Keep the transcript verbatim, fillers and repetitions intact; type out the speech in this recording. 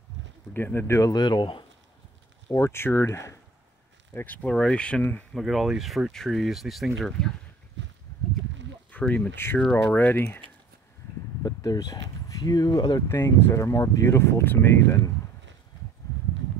We're getting to do a little orchard exploration. Look at all these fruit trees. These things are pretty mature already, but there's few other things that are more beautiful to me than